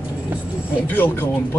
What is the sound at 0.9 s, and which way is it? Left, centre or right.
Speech, left.